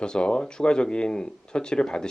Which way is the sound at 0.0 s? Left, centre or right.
Left.